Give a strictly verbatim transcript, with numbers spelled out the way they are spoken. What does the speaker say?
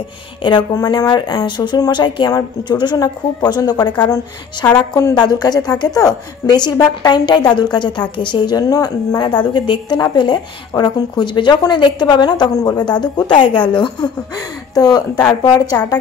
এরকম। মানে আমার শ্বশুরমশাইকে আমার ছোটো সোনা খুব পছন্দ করে, কারণ সারাক্ষণ দাদুর কাছে থাকে, তো বেশিরভাগ টাইমটাই দাদুর কাছে থাকে, সেই জন্য মানে দাদুকে দেখতে না পেলে ওরকম খুঁজবে, যখনই দেখতে পাবে না তখন বলবে দাদু কোথায় গেল। তো তারপর চাটা।